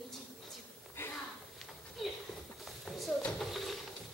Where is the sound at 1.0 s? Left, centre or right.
Left.